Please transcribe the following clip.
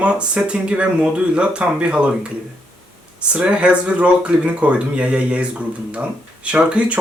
Ama settingi ve moduyla tam bir Halloween klibi. Sıraya Heads Will Roll klibini koydum Yeah Yeah Yeahs grubundan. Şarkıyı çok